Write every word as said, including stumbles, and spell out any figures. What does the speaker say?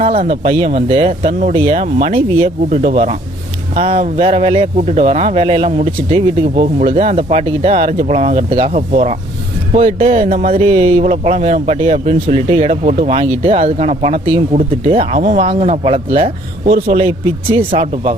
அந்த பையன் வந்து தன்னுடைய மனைவியை கூட்டுட்டு வரான். வேறு வேலையை கூட்டுட்டு வரான். வேலையெல்லாம் முடிச்சுட்டு வீட்டுக்கு போகும் பொழுது அந்த பாட்டிக்கிட்ட ஆரஞ்சு பழம் வாங்குறதுக்காக போகிறான். போயிட்டு இந்த மாதிரி இவ்வளோ பழம் வேணும் பாட்டி அப்படின்னு சொல்லிட்டு எடை போட்டு வாங்கிட்டு அதுக்கான பணத்தையும் கொடுத்துட்டு அவன் வாங்கின பழத்தில் ஒரு சொலையை பிச்சு சாப்பிட்டு பார்க்குறான்.